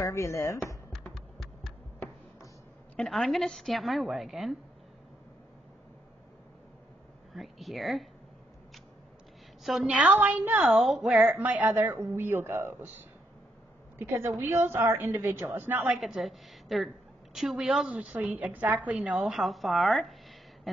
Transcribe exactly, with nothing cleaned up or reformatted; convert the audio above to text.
Wherever you live. And I'm gonna stamp my wagon right here. So now I know where my other wheel goes, because the wheels are individual. It's not like it's a, they're two wheels, so you exactly know how far.